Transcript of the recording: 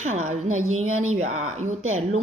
看了那银元里边有带龙。